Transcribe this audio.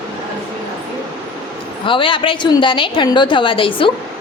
હવે આપણે છુંદાને ઠંડો થવા દઈશું.